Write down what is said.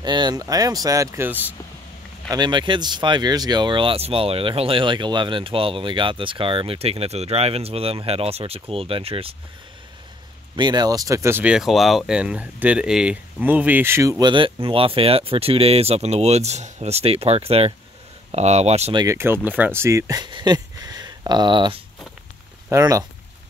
And I am sad because, I mean, my kids 5 years ago were a lot smaller. They're only like 11 and 12 when we got this car, and we've taken it to the drive-ins with them, had all sorts of cool adventures. Me and Alice took this vehicle out and did a movie shoot with it in Lafayette for 2 days up in the woods of a state park there. Watched somebody get killed in the front seat. I don't know.